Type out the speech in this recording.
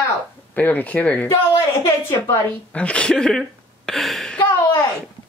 Babe, I'm kidding. Don't let it hit you, buddy. I'm kidding. Go away.